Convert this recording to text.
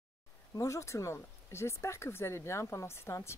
Bonjour tout le monde, j'espère que vous allez bien pendant ces temps un petit